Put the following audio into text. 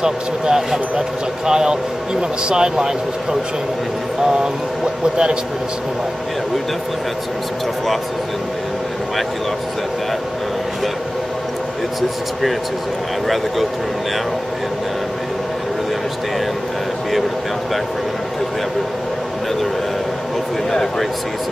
Helps with that, having veterans like Kyle, even on the sidelines, was coaching. What that experience has been like. Yeah, we've definitely had some tough losses and wacky losses at that, but it's experiences. I'd rather go through them now and really understand, be able to bounce back from them, because we have another, hopefully another great season.